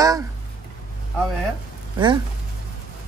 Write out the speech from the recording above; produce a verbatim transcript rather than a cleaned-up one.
A ver. ¿Eh?